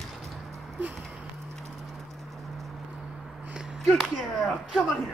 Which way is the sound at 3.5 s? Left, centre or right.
Centre.